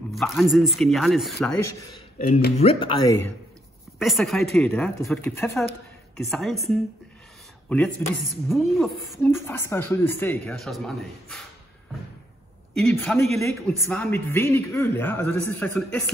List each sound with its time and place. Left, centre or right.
0.1 s a woman's voice: centre
2.1 s speech: left
3.1 s a man's voice: centre
8.3 s a woman's voice: centre
12.7 s a man's voice: centre